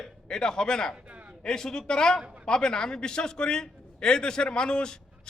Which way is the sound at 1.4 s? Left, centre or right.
Centre.